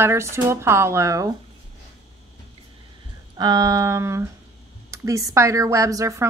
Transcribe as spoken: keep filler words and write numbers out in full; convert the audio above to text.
Letters to Apollo. Um, these spider webs are from